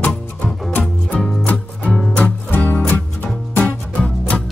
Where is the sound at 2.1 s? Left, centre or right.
Left.